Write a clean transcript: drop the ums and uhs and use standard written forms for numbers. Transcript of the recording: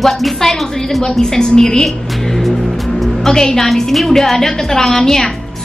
Buat desain, maksudnya buat desain sendiri. Oke, nah di sini udah ada keterangannya.